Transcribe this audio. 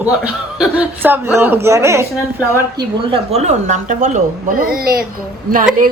सब लो हो गया रे। ন্যাশনাল ফ্লাওয়ার কি বলটা বলো, নামটা বলো, বলো। লেগো। না।